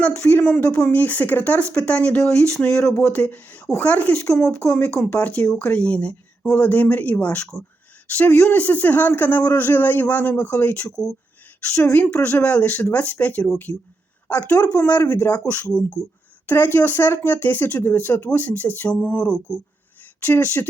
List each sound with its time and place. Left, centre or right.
0.3 s speech: centre
3.0 s speech: centre
10.9 s speech: centre
11.7 s speech: left
14.7 s speech: left
20.2 s speech: left